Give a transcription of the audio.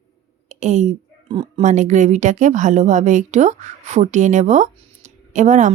এই মানে গ্রেভিটাকে ভালোভাবে একটু ফুটিয়ে নেব। এবার।